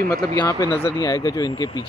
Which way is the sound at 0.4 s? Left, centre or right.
Centre.